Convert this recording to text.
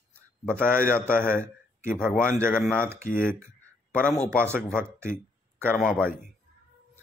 बताया जाता है कि भगवान जगन्नाथ की एक परम उपासक भक्त थी कर्माबाई।